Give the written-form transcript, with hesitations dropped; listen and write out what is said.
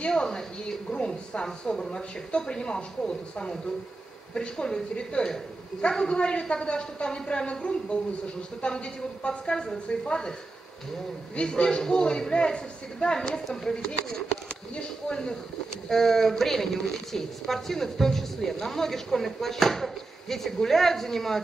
Сделано и грунт сам собран вообще. Кто принимал школу-то саму, эту пришкольную территорию? Как вы говорили тогда, что там неправильно грунт был высажен, что там дети будут подскальзываться и падать? Ну, везде школа является всегда местом проведения внешкольных времени у детей, спортивных в том числе. На многих школьных площадках дети гуляют, занимаются.